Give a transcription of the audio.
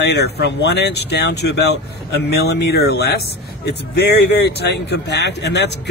Tighter, from 1 inch down to about a millimeter less. It's very, very tight and compact, and that's